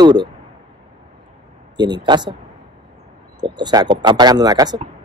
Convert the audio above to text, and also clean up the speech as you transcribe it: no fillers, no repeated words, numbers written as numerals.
Euros tienen casa, o sea, están pagando una casa.